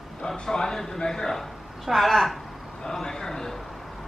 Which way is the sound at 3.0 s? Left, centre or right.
Centre.